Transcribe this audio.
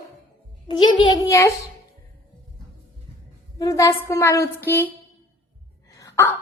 Gdzie biegniesz? Brudasku malutki. O!